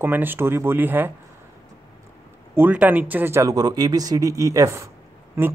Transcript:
को मैंने स्टोरी बोली है, उल्टा नीचे से चालू करो, ABCDEF।